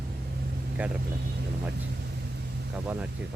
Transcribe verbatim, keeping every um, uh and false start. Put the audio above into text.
Caterpillar இதில் மடிச்சு கபாலம் அடிச்சு.